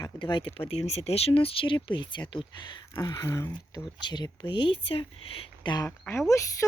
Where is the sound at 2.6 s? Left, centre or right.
Left.